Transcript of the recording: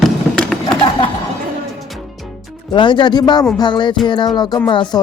หลังจากที่บ้านผมพังเละเทะนะเราก็มาโซ